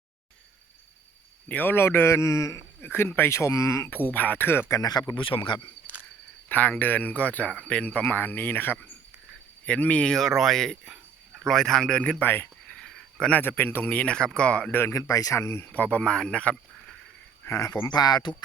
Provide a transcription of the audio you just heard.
เดี๋ยวเราเดินขึ้นไปชมภูผาเทิบกันนะครับ คุณผู้ชมครับ ทางเดินก็จะเป็นประมาณนี้นะครับ เห็นมีรอยทางเดินขึ้นไป ก็น่าจะเป็นตรงนี้นะครับ ก็เดินขึ้นไปชันพอประมาณนะครับ ผมพาทุก